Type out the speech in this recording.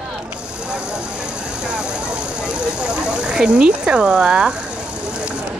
Genieten hoor.